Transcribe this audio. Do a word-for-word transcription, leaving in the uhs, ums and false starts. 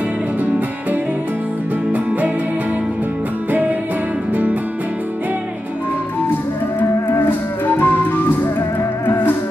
(no speech)